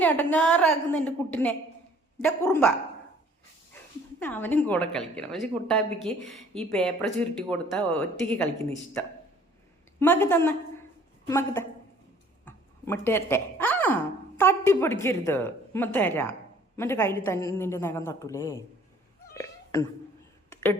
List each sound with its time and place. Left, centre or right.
0.0 s a woman's voice: centre
4.2 s a woman's voice: centre
10.0 s a woman's voice: centre
19.3 s a sound: centre